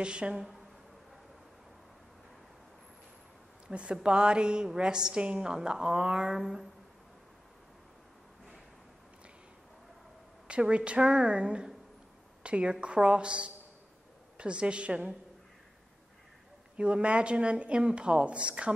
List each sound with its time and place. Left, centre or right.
0.0 s speech: centre
3.6 s a woman's voice: centre
10.5 s a woman's voice: right
16.7 s speech: right